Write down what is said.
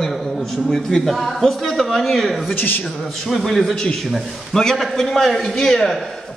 Лучше будет видно. После этого швы были зачищены. Но я так понимаю, идея.